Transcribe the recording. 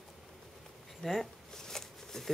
See that?